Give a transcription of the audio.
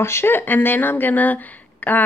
Wash it, and then I'm gonna